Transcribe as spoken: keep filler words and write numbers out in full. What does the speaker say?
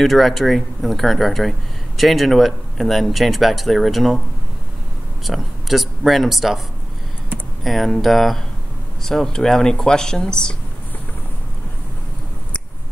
Directory in the current directory, change into it, and then change back to the original. So just random stuff. And uh, so do we have any questions?